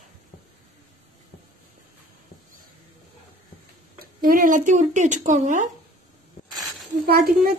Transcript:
இந்த மாதிரி எல்லாத்தையும் உருட்டி வச்சுக்கோங்க. இப்போ பார்த்தீங்கன்னா.